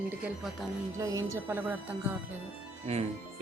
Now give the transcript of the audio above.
ఇంటికి వెళ్ళిపోతాను. ఇంట్లో ఏం చెప్పాలో కూడా అర్థం కావట్లేదు.